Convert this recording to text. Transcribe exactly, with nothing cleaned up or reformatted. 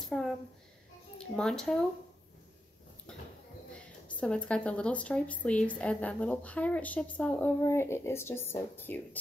From Monto. So it's got the little striped sleeves and then little pirate ships all over it. It is just so cute.